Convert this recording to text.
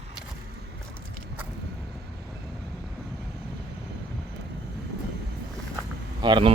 Гарному.